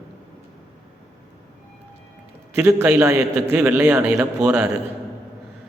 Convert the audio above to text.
திருக்கைலாயத்துக்கு வெள்ளையானையில் போகிறாரு.